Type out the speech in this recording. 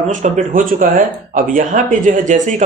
Almost complete हो चुका है। अब यहाँ पे जो है जैसे ही।